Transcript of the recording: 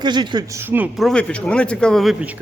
Скажіть хоч, ну, про випічку, мене цікава випічка.